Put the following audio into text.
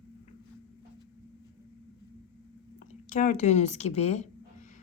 Gördüğünüz gibi.